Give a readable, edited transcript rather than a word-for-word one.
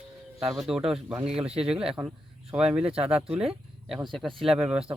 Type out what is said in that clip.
তারপর তো ওটাও ভাঙে গেলো, শেষ হয়ে গেলো। এখন সবাই মিলে চাঁদা তুলে এখন সে একটা স্ল্যাবের ব্যবস্থা।